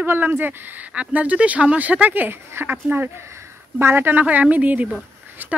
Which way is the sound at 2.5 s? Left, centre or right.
Right.